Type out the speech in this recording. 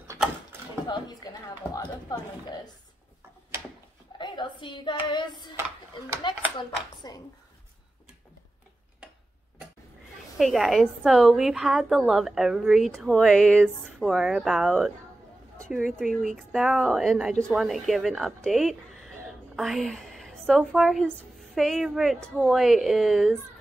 I can tell he's gonna have a lot of fun with this. Alright, I'll see you guys in the next unboxing. Hey guys, so we've had the Lovevery toys for about 2 or 3 weeks now, and I just want to give an update. So far his favorite toy is